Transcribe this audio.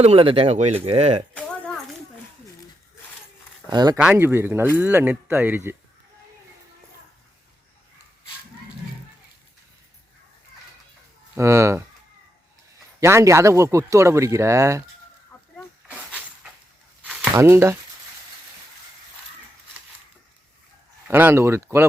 போதும்ல அந்த தேங்காய் கோயிலுக்கு. அதெல்லாம் காஞ்சி போயிருக்கு, நல்ல நெத்தாயிருச்சு. ஆ, ஏன்டி அதை கொத்தோட பொறிக்கிற? அந்த ஆனால் அந்த ஒரு கொலை.